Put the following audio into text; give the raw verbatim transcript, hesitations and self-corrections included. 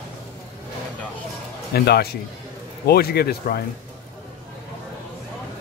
And dashi. And dashi. What would you give this, Brian?